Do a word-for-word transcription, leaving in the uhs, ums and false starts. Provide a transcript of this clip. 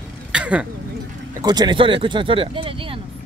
Escuchen la historia, escuchen la historia. Dele, díganos.